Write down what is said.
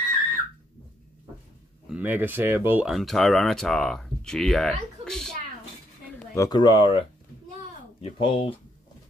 Mega Sable and Tyranitar GX. I'm coming down. Anyway. Look, Aurora. No. You pulled.